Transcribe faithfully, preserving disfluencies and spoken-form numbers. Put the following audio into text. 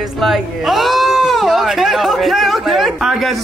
It's like, yeah. Oh, okay, know, okay, okay. All right, guys.